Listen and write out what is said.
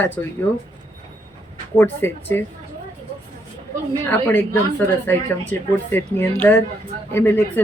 આ જોઈ લો, coat set છે. આ પણ એકદમ સરસ આઈટમ છે. કોટ સેટની અંદર M L XL.